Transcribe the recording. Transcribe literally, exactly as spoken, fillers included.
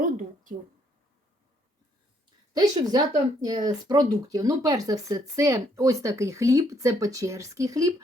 Продуктів. Те, що взято е, з продуктів. Ну, перш за все, це ось такий хліб, це печерський хліб.